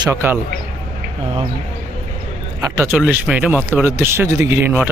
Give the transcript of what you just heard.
সকাল 8টা 40 মিনিটে মতলবের উদ্দেশ্যে যদি গ্রিন ওয়াটার।